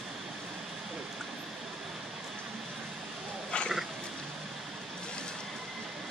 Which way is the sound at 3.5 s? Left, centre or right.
Left.